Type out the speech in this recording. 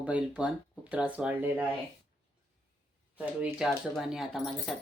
Mobile पण खूप त्रास वाढलेला आहे. तर रुईच्या आजोबांनी आता माझ्यासाठी.